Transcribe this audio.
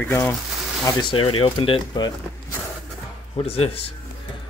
We go. Obviously, I already opened it, but what is this?